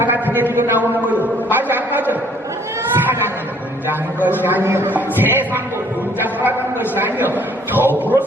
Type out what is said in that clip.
같은 애들이 나오는 거예요. 맞아 안 맞아? 사랑은 혼자 하는 것이 아니요. 세상도 혼자 살아가는 것이 아니요. 더불어.